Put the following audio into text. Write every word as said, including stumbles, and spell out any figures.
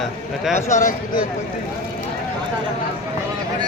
এটা?